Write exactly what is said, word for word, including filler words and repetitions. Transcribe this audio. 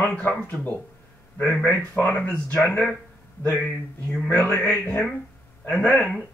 Uncomfortable. They make fun of his gender, they humiliate him, and then